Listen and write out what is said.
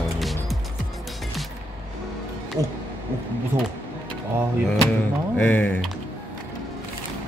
오, 무서워. 아, 이렇게 되구나. 예.